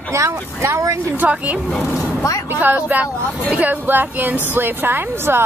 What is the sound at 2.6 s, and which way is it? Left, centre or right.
Speech, right.